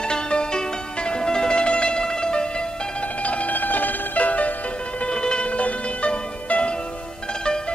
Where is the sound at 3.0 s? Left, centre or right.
Left.